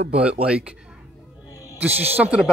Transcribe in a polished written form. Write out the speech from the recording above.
But like, there's just something about.